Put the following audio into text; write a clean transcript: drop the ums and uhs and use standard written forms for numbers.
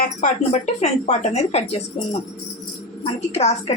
Back పార్ట్ని బట్టి front part అనేది కట్ చేసుకుందాం. మనకి క్రాస్ కట్.